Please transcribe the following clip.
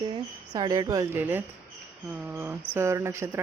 ते 8:30 वाजलेले आहेत. सर नक्षत्र.